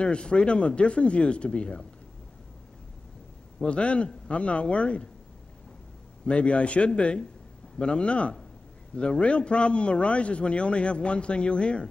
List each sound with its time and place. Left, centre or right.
0.0 s a man's voice: left
3.6 s a man's voice: left
6.2 s a man's voice: left